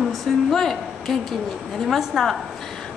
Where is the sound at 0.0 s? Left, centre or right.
Centre.